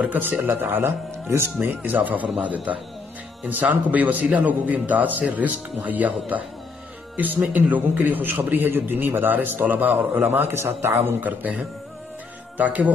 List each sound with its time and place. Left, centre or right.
0.0 s speech: right
1.7 s a man's voice: right
11.1 s speech: right
12.5 s speech: right